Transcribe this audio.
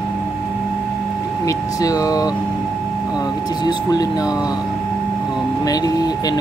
Which is useful in many.